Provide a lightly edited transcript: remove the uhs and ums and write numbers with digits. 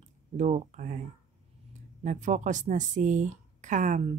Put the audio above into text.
Look, ay. Nag-focus na si Cam.